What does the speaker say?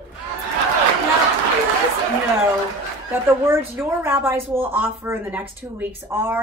Now, please know that the words your rabbis will offer in the next 2 weeks are